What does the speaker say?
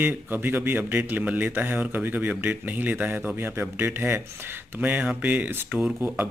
ये कभी कभी अपडेट लेता है और कभी कभी अपडेट नहीं लेता है। तो अभी यहाँ पे अपडेट है तो मैं यहाँ पे स्टोर को।